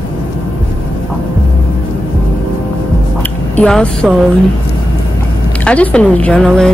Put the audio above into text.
Y'all, so I just finished journaling.